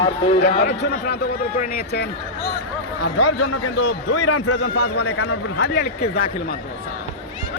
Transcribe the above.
একবারের জন্য প্রান্ত বদল করে নিয়েছেন। আর জয়ের জন্য কিন্তু 2 রান প্রয়োজন 5 বলে কানুরপুর হাজি আলী দাখিল মাদ্রাসা।